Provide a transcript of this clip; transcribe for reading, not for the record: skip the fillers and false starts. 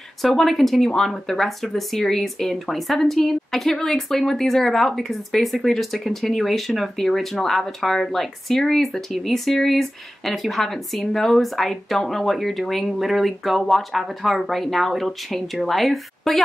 So I want to continue on with the rest of the series in 2017. I can't really explain what these are about because it's basically just a continuation of the original Avatar like series, the TV series, and if you haven't seen those, I don't know what you're doing. Literally go watch Avatar right now. It'll change your life. But yeah,